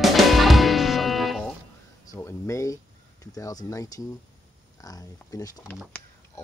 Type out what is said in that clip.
Fall. So in May 2019, I finished the